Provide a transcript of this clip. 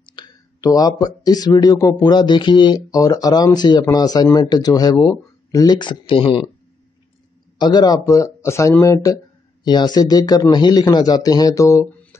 तो आप इस वीडियो को पूरा देखिए और आराम से अपना असाइनमेंट जो है वो लिख सकते हैं। अगर आप असाइनमेंट यहाँ से देखकर नहीं लिखना चाहते हैं तो।